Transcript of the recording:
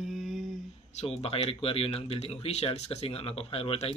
So baka i-require yun ng building officials kasi nga magpa-firewall tayo.